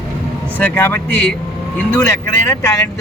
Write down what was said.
So కాబట్టి హిందువులు ఎక్కడైనా టాలెంట్.